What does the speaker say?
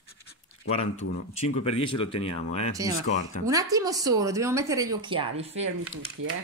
41. 5 per 10 lo teniamo, eh? Di scorta. Un attimo solo, dobbiamo mettere gli occhiali, fermi tutti, eh.